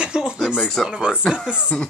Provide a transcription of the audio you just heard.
It makes up for it.